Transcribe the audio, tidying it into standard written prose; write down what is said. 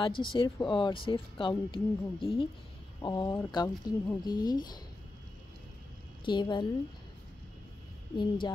आज सिर्फ और सिर्फ काउंटिंग होगी और काउंटिंग होगी केवल इन।